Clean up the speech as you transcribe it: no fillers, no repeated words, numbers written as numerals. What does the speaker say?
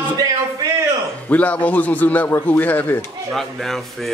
Downfield. We live on Who's Zoo Network. Who we have here? Rock Downfield.